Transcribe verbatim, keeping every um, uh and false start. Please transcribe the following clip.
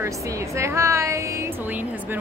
Seat. Say hi. Celine has been